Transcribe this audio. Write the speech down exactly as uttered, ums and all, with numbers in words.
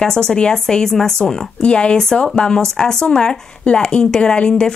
Caso sería seis más uno. Y a eso vamos a sumar la integral indefinida.